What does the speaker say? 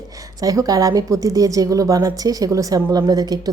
যাই হোক, আর আমি পুঁতি দিয়ে যেগুলো বানাচ্ছি সেগুলো স্যাম্পল আপনাদেরকে একটু।